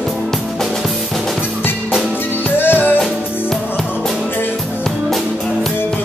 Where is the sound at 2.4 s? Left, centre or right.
Left.